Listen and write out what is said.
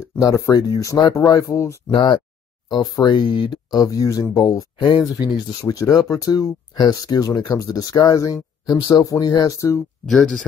Not afraid to use sniper rifles, not afraid of using both hands if he needs to switch it up or two, has skills when it comes to disguising himself when he has to, judges.